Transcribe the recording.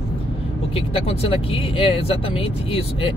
O que está acontecendo aqui é exatamente isso. É